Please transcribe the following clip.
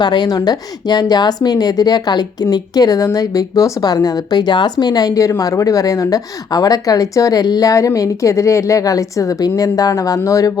പറയുന്നുണ്ട്, ഞാൻ ജാസ്മിനെതിരെ നിൽക്കരുതെന്ന് big boss പറഞ്ഞത്. ഇപ്പോൾ ഈ ജാസ്മിൻ അതിന്റെ ഒരു മറുപടി പറയുന്നുണ്ട്, അവിടെ കളിച്ചവരെല്ലാവരും എനിക്കെതിരെയല്ലേ കളിച്ചത്, പിന്നെന്താണ് വന്നവർ.